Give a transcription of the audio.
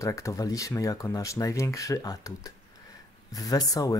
Traktowaliśmy jako nasz największy atut. W wesołym.